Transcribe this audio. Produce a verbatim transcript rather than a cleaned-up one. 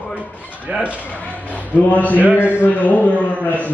Yes. Who wants to hear it for the older arm wrestler?